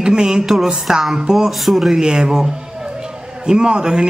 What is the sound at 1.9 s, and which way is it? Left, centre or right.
Speech, centre.